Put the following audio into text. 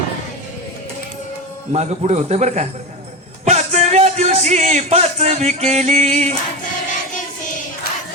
माग पुढे होते बर का. पाचव्या दिवशी पाचवी केली.